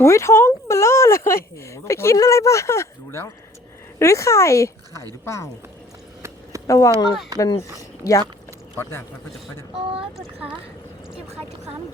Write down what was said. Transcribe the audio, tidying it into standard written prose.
อุ้ยท้องเบลอเลย โอ้โห ไปกินอะไรมา ดูแล้ว หรือไข่ ไข่หรือเปล่า ระวังมันยักษ์ พอดจ้ะพอดจะพอดจ้ะ โอ๊ยปวดขาเจ็บขาเจ็บขา。